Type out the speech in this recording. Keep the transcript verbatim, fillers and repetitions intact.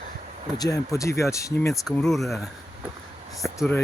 Będziemy podziwiać niemiecką rurę, z której